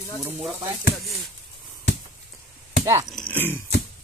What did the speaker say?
Mura-mura pa eh. Ya.